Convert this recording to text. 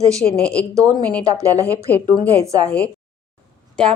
दिशेने 1-2 मिनिट आपल्याला हे फेटून घ्यायचं आहे.